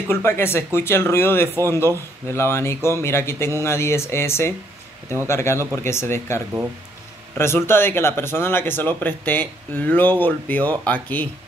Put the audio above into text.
Disculpa que se escuche el ruido de fondo del abanico. Mira, aquí tengo un A10S que tengo cargando porque se descargó. Resulta de que la persona a la que se lo presté lo golpeó aquí.